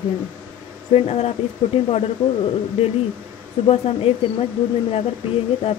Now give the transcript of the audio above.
Friend, अगर आप इस प्रोटीन पाउडर को डेली सुबह शाम 1 चम्मच दूध में मिलाकर पिएंगे तो।